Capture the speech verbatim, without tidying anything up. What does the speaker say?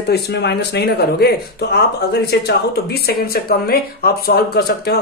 तो इसमें माइनस नहीं ना करोगे। तो आप अगर इसे चाहो तो बीस सेकंड से कम में आप सॉल्व कर सकते हो।